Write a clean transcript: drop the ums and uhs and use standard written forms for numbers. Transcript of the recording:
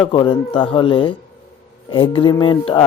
করেন তাহলে এগ্রিমেন্ট।